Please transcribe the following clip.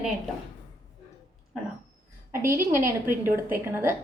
കേട്ടോ, കണ്ടോ, അടിയിൽ ഇങ്ങനെയാണ് പ്രിന്റ് കൊടുത്തേക്കണത്.